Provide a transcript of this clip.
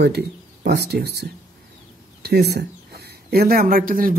কয়টি? 5টি হচ্ছে। ঠিক আছে, এখান থেকে আমরা একটা জিনিস।